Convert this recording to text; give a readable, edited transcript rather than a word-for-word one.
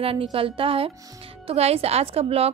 निकलता है। तो गाइस आज का ब्लॉग।